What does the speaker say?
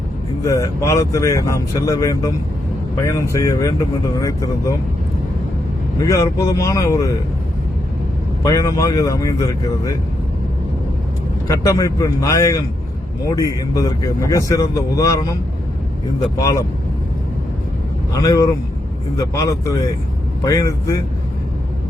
இந்த பாலத்திலே நாம் செல்ல வேண்டும், பயணம் செய்ய வேண்டும் என்று நினைத்திருந்தோம். மிக அற்புதமான ஒரு பயணமாக இது அமைந்திருக்கிறது. கட்டமைப்பின் நாயகன் மோடி என்பதற்கு மிக சிறந்த உதாரணம் இந்த பாலம். அனைவரும் இந்த பாலத்திலே பயணித்து.